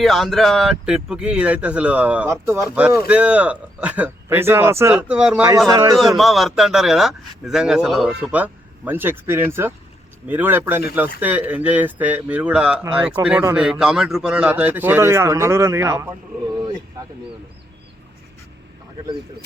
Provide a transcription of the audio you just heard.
Andhra trip కి ఇదైతే అసలు worth, worth. Worth. పైసా వసూలు. వర్మ. పైసా వసూలు. వర్త్ అంటారు కదా, నిజంగా అసలు సూపర్, మంచి ఎక్స్పీరియన్స్. మీరు కూడా ఎప్పుడైనా ఇట్లా వస్తే, ఎంజాయ్ చేస్తే, మీరు కూడా ఆ ఎక్స్పీరియన్స్ కామెంట్ రూపంలో నాతో అయితే షేర్ ఫోటో దిగాలి, చేసుకోండి. నలుగురం దిగినామా? కాకట్ల.